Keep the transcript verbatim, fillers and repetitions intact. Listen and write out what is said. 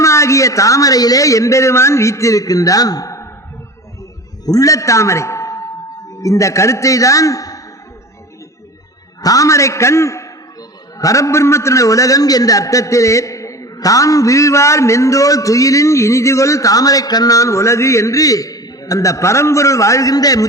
ஆகிய தாமரையிலே எம்பெருமான் வீற்றிருக்கின்றான். உள்ள தாமரை. இந்த கருத்தை தான் தாமரை கண் பரபிரம்மத்தினுடைய உலகம் என்ற அர்த்தத்திலே தாம் வீழ்வார் மெந்தோல் துயிலின் இனிதுகொள் தாமரை கண்ணான் உலகு என்று அந்த பரம்பொருள் வாழ்கின்ற.